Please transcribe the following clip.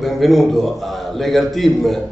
Benvenuto a Legal Team.